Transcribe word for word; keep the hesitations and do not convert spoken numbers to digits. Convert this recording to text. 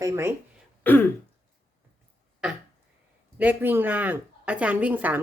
ไปไหม อ่ะ เลขวิ่งล่าง อาจารย์วิ่งสาม